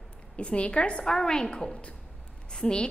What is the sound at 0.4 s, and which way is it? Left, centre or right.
A woman's voice, left.